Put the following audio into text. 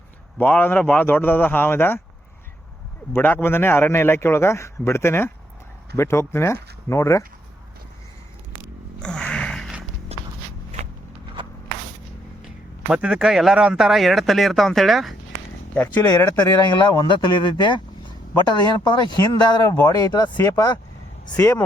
ಭಾಳ ಅಂದ್ರೆ ಭಾಳ ದೊಡ್ಡದಾದ ಹಾವಿದ. ಬಿಡಾಕ ಬಂದೇನೆ, ಅರಣ್ಯ ಇಲಾಖೆ ಒಳಗೆ ಬಿಡ್ತೇನೆ, ಬಿಟ್ಟು ಹೋಗ್ತೀನಿ ನೋಡ್ರಿ. ಮತ್ತು ಇದಕ್ಕೆ ಎಲ್ಲರೂ ಅಂತಾರ ಎರಡು ತಲೆ ಇರ್ತಾವ ಅಂತೇಳಿ. ಆ್ಯಕ್ಚುಲಿ ಎರಡು ತಲೆ ಇರಂಗಿಲ್ಲ, ಒಂದೇ ತಲೆ ಇರ್ತೈತಿ. ಬಟ್ ಅದು ಏನಪ್ಪ ಅಂದ್ರೆ ಹಿಂದಾದ್ರೆ ಬಾಡಿ ಐತಲ್ಲ ಸೇಮ್.